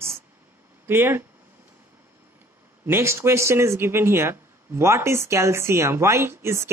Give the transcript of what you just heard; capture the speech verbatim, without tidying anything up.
Clear? Next question is given here. What is calcium? Why is